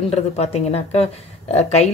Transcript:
பார்த்தீங்கன்னாக்கா கை.